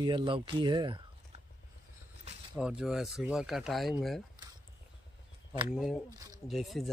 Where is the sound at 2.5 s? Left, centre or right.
Centre.